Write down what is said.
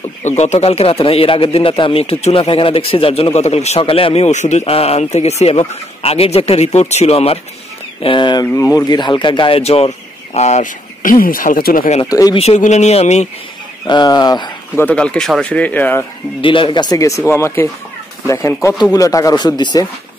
গতকালকে রাতে না, এর আগের দিন রাতে আমি একটু চুনা পায়খানা দেখছি, যার জন্য গতকালকে সকালে আমি ওষুধ আনতে গেছি। এবং আগের যে একটা রিপোর্ট ছিল আমার মুরগির হালকা গায়ে জ্বর আর হালকা চুনা পায়খানা, তো এই বিষয়গুলো নিয়ে আমি গতকালকে সরাসরি ডিলারের কাছে গেছি। ও আমাকে দেখেন কতগুলো টাকার ওষুধ দিছে।